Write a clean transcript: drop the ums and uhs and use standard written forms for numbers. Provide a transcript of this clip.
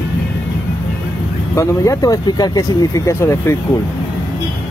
Ya te voy a explicar qué significa eso de Frit Cool.